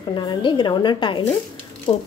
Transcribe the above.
ఉన్నానండి. Groundnut oil పోపు.